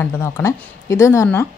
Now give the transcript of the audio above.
കണ്ടു നോക്കണേ. ഇതെന്ന് പറഞ്ഞാൽ